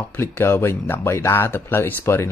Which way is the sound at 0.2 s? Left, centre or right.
Left.